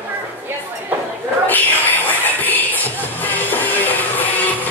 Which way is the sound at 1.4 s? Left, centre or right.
Left.